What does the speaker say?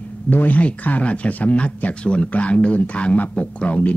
โดยให้ข้าราชสำนักจากส่วนกลางเดินทางมาปกครองดิน